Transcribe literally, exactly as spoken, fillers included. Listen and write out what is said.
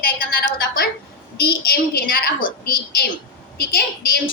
काय करणार आहोत आपण? डी एम घेणार आहोत, डी एम. ठीक आहे. D M.